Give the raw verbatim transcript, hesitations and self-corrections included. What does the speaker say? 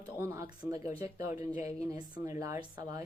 on aksında görecek. Dördüncü ev yine sınırlar, savaş.